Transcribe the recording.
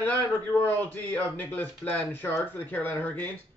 Rookie royalty of Nicolas Blanchard for the Carolina Hurricanes.